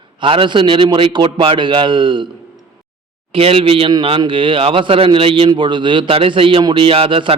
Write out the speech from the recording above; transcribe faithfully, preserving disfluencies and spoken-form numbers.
அரசு நெறிமுறை கோட்பாடுகள். கேள்வி எண் நான்கு. அவசர நிலையின் பொழுது தடை செய்ய முடியாத.